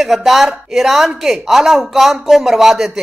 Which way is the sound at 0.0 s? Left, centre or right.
Centre.